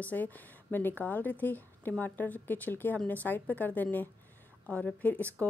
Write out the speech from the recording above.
से मैं निकाल रही थी। टमाटर के छिलके हमने साइड पे कर देने और फिर इसको।